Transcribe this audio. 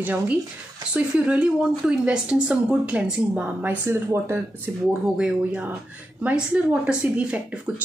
जाऊंगी। So if you really want to invest in some good cleansing balm, micellar water से bore हो गए हो या माइसेलर वाटर से भी इफेक्टिव कुछ।